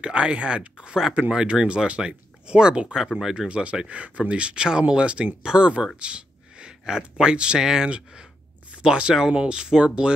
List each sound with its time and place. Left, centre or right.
0.0 s speech: right
3.4 s speech: right